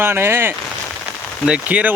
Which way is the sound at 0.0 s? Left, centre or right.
Right.